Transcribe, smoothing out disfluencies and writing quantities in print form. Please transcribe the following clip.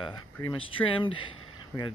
Pretty much trimmed. We got to